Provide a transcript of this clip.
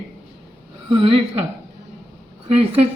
भूमिका.